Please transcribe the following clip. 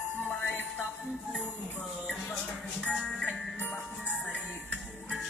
Mái tóc buông bờ vai, ánh mắt say.